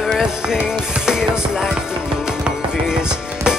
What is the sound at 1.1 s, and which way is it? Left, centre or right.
Music, centre.